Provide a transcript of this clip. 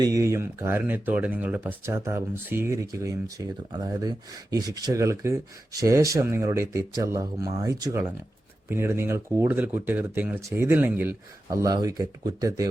ചെയ്യുകയും കാരുണ്യത്തോടെ നിങ്ങളുടെ പശ്ചാത്താപം സ്വീകരിക്കുകയും ചെയ്തു. അതായത് ഈ ശിക്ഷകൾക്ക് ശേഷം നിങ്ങളുടെ തെറ്റ് അള്ളാഹു മായ്ച്ചു കളഞ്ഞു. പിന്നീട് നിങ്ങൾ കൂടുതൽ കുറ്റകൃത്യങ്ങൾ ചെയ്തില്ലെങ്കിൽ അള്ളാഹു ഈ കുറ്റത്തെ